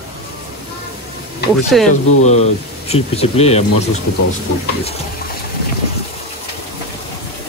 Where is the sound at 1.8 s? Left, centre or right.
Left.